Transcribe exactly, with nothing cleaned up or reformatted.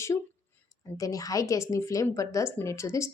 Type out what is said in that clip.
અને તેને હાઈ ગેસની ફ્લેમ પર દસ મિનિટ સુધી.